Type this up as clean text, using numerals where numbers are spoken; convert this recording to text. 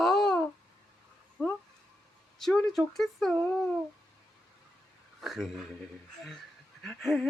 어? 지원이 좋겠어.